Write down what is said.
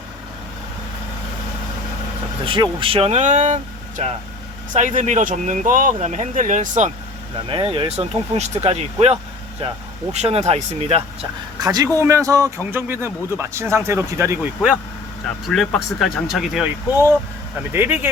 자, 다시 옵션은 자, 사이드 미러 접는 거, 그 다음에 핸들 열선, 그 다음에 열선 통풍 시트까지 있고요. 자, 옵션은 다 있습니다. 자, 가지고 오면서 경정비는 모두 마친 상태로 기다리고 있고요. 자, 블랙박스까지 장착이 되어 있고, 그 다음에.